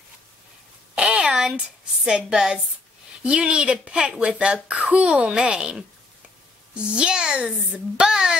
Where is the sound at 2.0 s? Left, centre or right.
Centre.